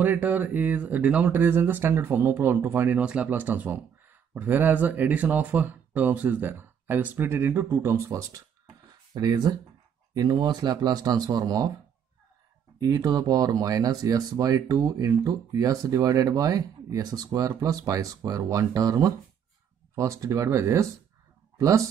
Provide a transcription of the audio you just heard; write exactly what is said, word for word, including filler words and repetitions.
Numerator is denominator is in the standard form, no problem to find inverse Laplace transform. But whereas the addition of uh, terms is there, I will split it into two terms first. That is inverse Laplace transform of e to the power minus s by two into s divided by s square plus pi square, one term first divided by this, plus.